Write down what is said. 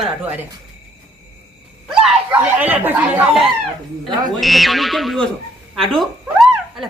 આઢું આર્યા. અલે, અલે, કશું નહીં, અલે. અલે, ભુવાજી, તમે કેમ બીવો છો? આઢું? અલે.